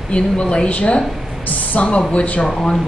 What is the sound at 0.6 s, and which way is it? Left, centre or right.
Speech, left.